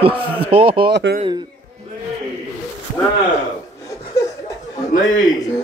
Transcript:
The floor. No. Lee.